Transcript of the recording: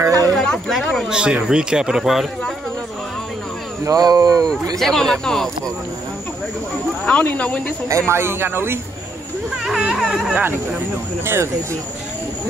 Shit, recap of the party. No. They on my thumb. I don't even know when this one. Hey, my, you ain't got no leaf? Y'all niggas ain't doing nothing.